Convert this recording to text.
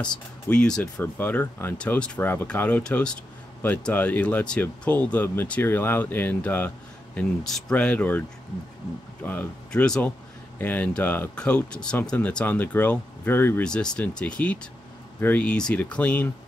We use it for butter on toast, for avocado toast, but it lets you pull the material out and spread or drizzle and coat something that's on the grill. Very resistant to heat, very easy to clean.